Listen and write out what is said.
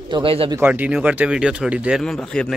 तो गाइस अभी कंटिन्यू करते वीडियो थोड़ी देर में, बाकी अपने।